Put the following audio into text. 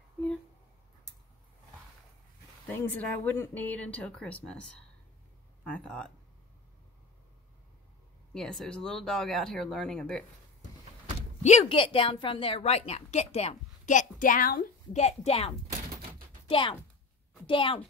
Yeah. Things that I wouldn't need until Christmas, I thought. Yes, there's a little dog out here learning a bit. You get down from there right now. Get down. Get down. Get down. Down. Down.